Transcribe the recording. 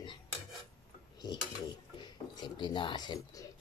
Simple na, simple.